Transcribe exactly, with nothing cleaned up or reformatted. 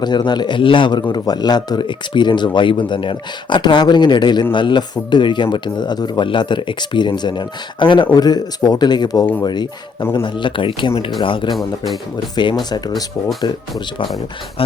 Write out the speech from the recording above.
പറഞ്ഞിരുന്നാൽ എല്ലാവർക്കും ഒരു വല്ലാത്തൊരു എക്സ്പീരിയൻസ് വൈബും തന്നെയാണ്. ആ ട്രാവലിങ്ങിന്റെ ഇടയിൽ നല്ല ഫുഡ് കഴിക്കാൻ പറ്റുന്നത് അതൊരു വല്ലാത്തൊരു എക്സ്പീരിയൻസ് തന്നെയാണ്. അങ്ങനെ ഒരു സ്പോട്ടിലേക്ക് പോകും വഴി നമുക്ക് നല്ല കഴിക്കാൻ വേണ്ടിയിട്ടൊരു ആഗ്രഹം വന്നപ്പോഴേക്കും ഒരു ഫേമസ് ആയിട്ടൊരു സ്പോട്ട് കുറിച്ച് പറഞ്ഞു.